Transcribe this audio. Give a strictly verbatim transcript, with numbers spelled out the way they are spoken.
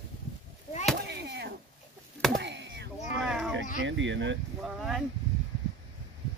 Right. Wow. It's got candy in it. One.